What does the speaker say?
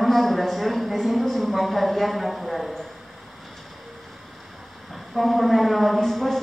Una duración de 150 días naturales. Conforme a lo dispuesto.